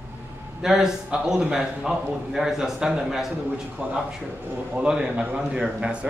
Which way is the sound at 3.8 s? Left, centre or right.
Centre.